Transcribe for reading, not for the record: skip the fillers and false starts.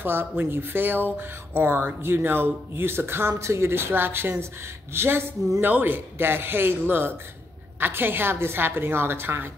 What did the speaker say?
Up when you fail or, you know, you succumb to your distractions. Just note it that, hey, look, I can't have this happening all the time.